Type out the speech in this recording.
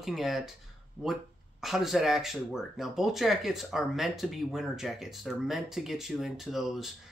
Looking at how does that actually work? Now, both jackets are meant to be winter jackets. They're meant to get you into those